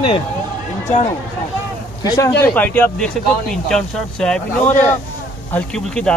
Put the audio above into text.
किसान क्वालिटी आप देख सकते हो, 95 60 सोयाबीन और हल्की फुल्की।